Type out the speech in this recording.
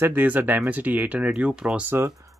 This is a Dimensity 800U processor.